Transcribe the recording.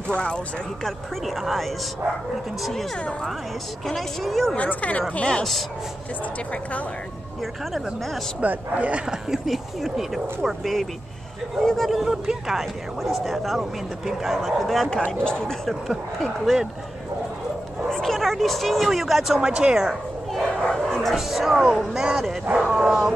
Brows there. He's got pretty eyes. You can see his little eyes. Can I see you? You're One's kind of a pink, mess. Just a different color. You're kind of a mess, but yeah, you need a poor baby. Well, you got a little pink eye there. What is that? I don't mean the pink eye like the bad kind. Just you got a pink lid. I can't hardly see you. You got so much hair. And you're so matted. Oh.